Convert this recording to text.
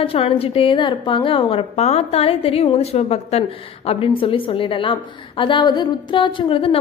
அணிஞ்சிட்டே தான் இருப்பாங்க. அவங்கள பார்த்தாலே தெரியும் இவங்க வந்து சிவபக்தன் அப்படின்னு சொல்லிடலாம். அதாவது ருத்ராட்சங்கிறது.